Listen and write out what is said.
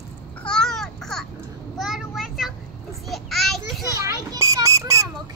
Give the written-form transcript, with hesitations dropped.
Call, blow the whistle and see I get that broom, okay?